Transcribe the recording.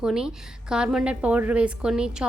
Carbon powder వేసుకొని.